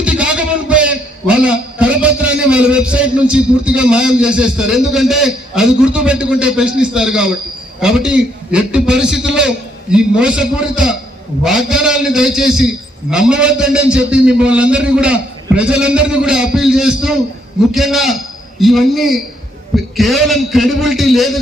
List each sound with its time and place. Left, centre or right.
0.0 s a man's voice: centre